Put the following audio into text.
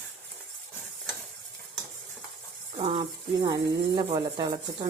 കാപ്പി നല്ല പോലെ തിളച്ചിട്ടുണ്ട്.